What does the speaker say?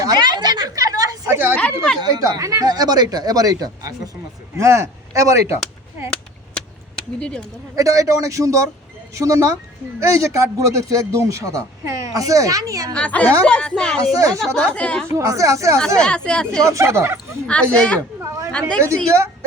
আচ্ছা আচ্ছা, ঠিক আছে, এইটা, হ্যাঁ, এবার এইটা, এবার এইটা, হ্যাঁ, এবার এইটা, এটা অনেক সুন্দর, সুন্দর না? এই যে কাঠগুলো দেখছো একদম সাদা। আছে? হ্যাঁ? আছে সাদা, আছে আছে আছে, সব সাদা। এই যে, এই যে, এই দিক দিয়ে।